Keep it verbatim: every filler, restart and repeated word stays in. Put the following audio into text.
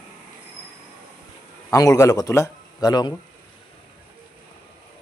आंघोळ घालू का तुला? घालू आंघोळ.